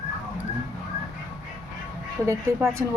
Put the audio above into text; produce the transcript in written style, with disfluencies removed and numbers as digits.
তো দেখতেই পাচ্ছেন।